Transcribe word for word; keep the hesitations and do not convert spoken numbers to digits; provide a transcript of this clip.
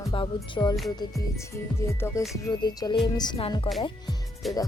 বাবুর জল রোদে দিয়েছি, যেহেতু ওকে রোদের জলেই আমি স্নান করাই। তো দেখো।